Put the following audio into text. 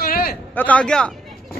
कहाँ गया?